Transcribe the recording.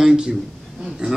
Thank you. And